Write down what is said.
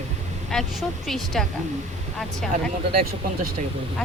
130 টাকা। আচ্ছা, আর মোটাটা 150 টাকা পড়বে।